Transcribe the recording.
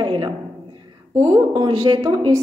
Ou en jetant une.